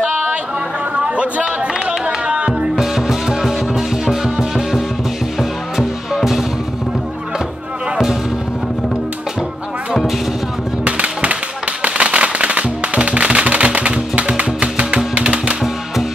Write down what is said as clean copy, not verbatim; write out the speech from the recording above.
こちらは通路になります。